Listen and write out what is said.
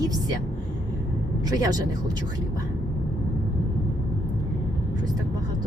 Наївся, що я вже не хочу хліба. Щось так багато.